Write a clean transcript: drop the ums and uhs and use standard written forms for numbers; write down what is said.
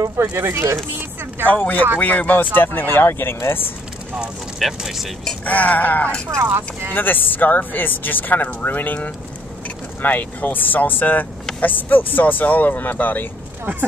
Hope we're getting this. Save me some dark Oh, we most definitely are getting this. We'll definitely save you some. For Austin. You know, this scarf is just kind of ruining my whole salsa. I spilt salsa all over my body.